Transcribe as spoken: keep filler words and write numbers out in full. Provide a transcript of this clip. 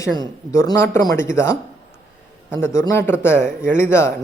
துர்நாற்றம் அடிக்குதா? அந்த துர்நாற்றத்தை எளிதாக.